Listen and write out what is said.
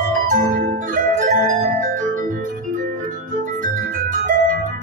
(no speech)